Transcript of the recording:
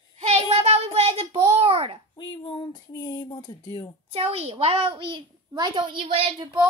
Hey, what about we wear the board? We won't be able to do. Joey, why don't you wear the board?